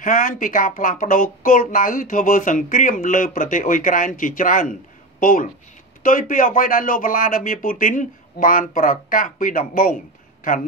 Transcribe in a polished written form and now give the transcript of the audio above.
ហាញពីការផ្លាស់ប្ដូរគោលដៅធ្វើសង្គ្រាមលើប្រទេសអ៊ុយក្រែនជាច្រើនពោលផ្ទុយពីអ្វីដែលលោកវ្លាឌីមៀពូទីនបានប្រកាសពីដំបូង។ ខ